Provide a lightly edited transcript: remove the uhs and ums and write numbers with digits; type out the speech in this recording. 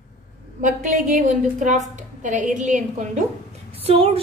ಮಕ್ಕಳಿಗೆ ಒಂದು ಕ್ರಾಫ್ಟ್ ಥರ ಇರಲಿ ಅಂದ್ಕೊಂಡು ಸೋಡ್.